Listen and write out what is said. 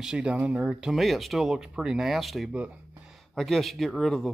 See down in there, to me it still looks pretty nasty, but I guess you get rid of the